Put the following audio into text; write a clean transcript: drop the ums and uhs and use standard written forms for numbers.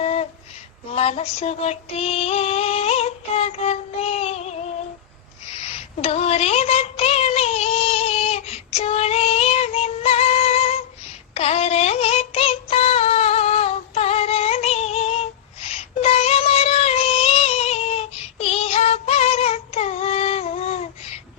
മനസ്സുകൊട്ടിയേ തകർന്നേ. ദുരിതത്തിൽ നീ ചുഴിയിൽ നിന്ന് കരകയറ്റിത്താ പരനേ, ദയമരുളേ ഇഹ പരത്ത്.